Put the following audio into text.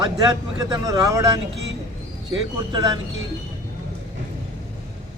ఆధ్యాత్మికతను రావడానికి, చేకూర్చడానికి.